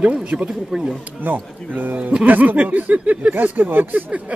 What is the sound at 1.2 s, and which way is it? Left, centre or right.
Speech, right.